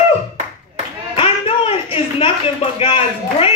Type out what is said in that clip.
I know it is nothing but God's grace.